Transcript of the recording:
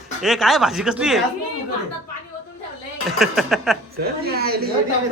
ए, काय भाजी कसली आहे? पाणी ओतून ठेवलंय.